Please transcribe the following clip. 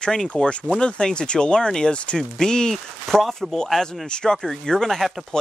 Training course, one of the things that you'll learn is to be profitable as an instructor, you're going to have to play